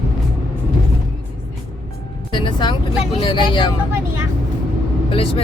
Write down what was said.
त्यांना सांग तुम्ही पुण्याला या मग. पण या. पलेश.